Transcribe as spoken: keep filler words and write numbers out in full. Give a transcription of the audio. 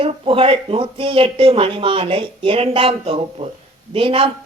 திருப்புகழ் நூற்றி எட்டு மணிமாலை இரண்டாம் தொகுப்பு. தினம்.